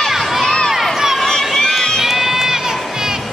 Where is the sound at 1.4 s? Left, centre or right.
Centre.